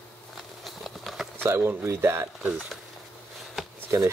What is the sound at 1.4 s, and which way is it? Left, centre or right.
Speech, right.